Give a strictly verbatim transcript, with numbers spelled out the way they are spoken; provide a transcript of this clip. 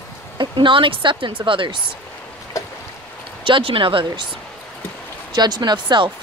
Non-acceptance of others. Judgment of others. Judgment of self.